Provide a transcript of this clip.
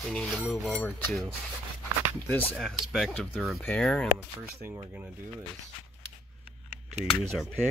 We need to move over to this aspect of the repair, and the first thing we're going to do is to use our pick.